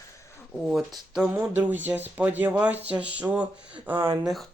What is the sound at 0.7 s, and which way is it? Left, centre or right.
Speech, centre.